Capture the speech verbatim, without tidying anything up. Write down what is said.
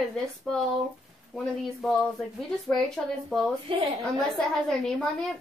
This bow, one of these bows. Like, we just wear each other's bows unless it has our name on it.